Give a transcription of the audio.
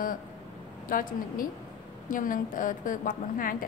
ដល់ចំណុចនេះខ្ញុំនឹងធ្វើបទបង្ហាញ។